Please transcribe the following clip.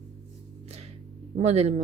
Modelimi